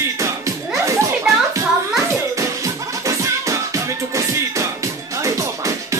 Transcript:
Nasıl bir dans anlamıyorum. Dame tu cosita. Ay, toma.